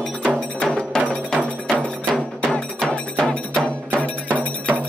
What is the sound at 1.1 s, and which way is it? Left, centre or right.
Music, left.